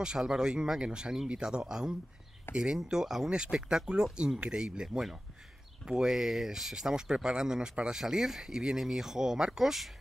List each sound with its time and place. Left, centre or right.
0.0 s speech: centre